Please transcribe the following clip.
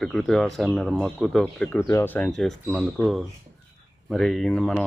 ప్రకృతి వ్యవసాయం మీద మక్కువతో ప్రకృతి వ్యవసాయం చేస్తున్నందుకు మరి ఈయన్ని మనం.